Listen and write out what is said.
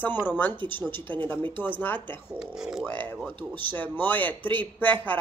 Samo romantično čitanje, da mi to znate. Ho, evo duše moje, tri pehara.